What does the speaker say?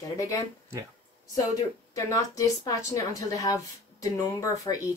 Get it again. Yeah. So they're not dispatching it until they have the number for each.